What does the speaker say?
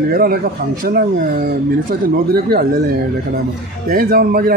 एका फंक्शनाक मिनिस्टराचे नदरेकूय हाडलेलें एका टायमार, तेंय जावन मागीर.